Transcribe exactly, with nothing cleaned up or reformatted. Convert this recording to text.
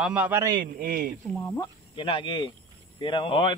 Mama pa rin, eh. Tumama. Kinagi. Tira mo. Oh,